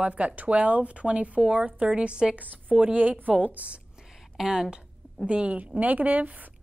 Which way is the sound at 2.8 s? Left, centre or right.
Right.